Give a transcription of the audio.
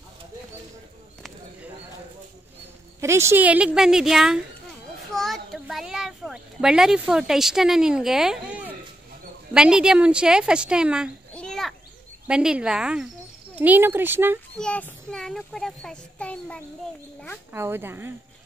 ರಿಷಿ, ಎಲ್ಲಿಗೆ ಬಂದಿದ್ಯಾ? Fort, Ballari fort. Ballari fort ಇಷ್ಟನಾ ನಿನಗೆ? ಬಂದಿದ್ಯಾ ಮುಂಚೆ? ಫಸ್ಟ್ ಟೈಮಾ? ಇಲ್ಲ. ಬಂದಿಲ್ವಾ? ನೀನು ಕೃಷ್ಣ? ಎಸ್, ನಾನು ಕೂಡ ಫಸ್ಟ್ ಟೈಮ್ ಬಂದೇ ಇಲ್ಲ. ಹೌದಾ?